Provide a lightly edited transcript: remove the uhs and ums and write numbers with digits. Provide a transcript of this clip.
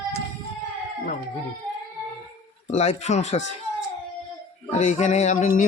Live সমস্যা আছে। আর এইখানে আপনি।